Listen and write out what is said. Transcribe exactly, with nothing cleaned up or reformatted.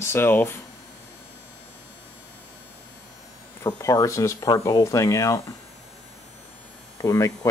Itself for parts and just part the whole thing out. Probably make quite